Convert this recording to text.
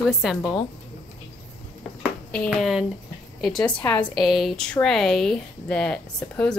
Assemble, and it just has a tray that supposedly